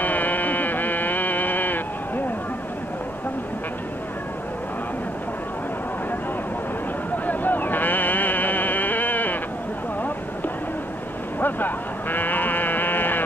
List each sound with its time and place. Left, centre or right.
0.0 s music: left
7.2 s a sound: left
11.3 s sheep: left